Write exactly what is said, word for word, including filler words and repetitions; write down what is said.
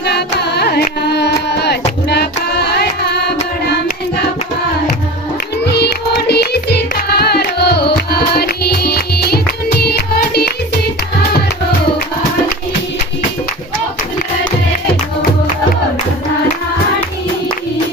पाया, चूड़ा पाया बड़ा महंगा पाया। चुन्नी ओढ़ी सितारों वाली, चुन्नी ओढ़ी सितारों वाली, ओ फुल ले लो राधा रानी।